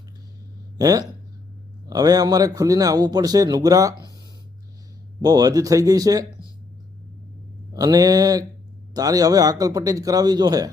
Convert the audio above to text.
હે, હવે અમારે ખુલીને આવવું પડશે. નુગરા, બહુ હદ થઈ ગઈ છે અને તારી હવે આકલપટ્ટી જ કરાવવી જોહે.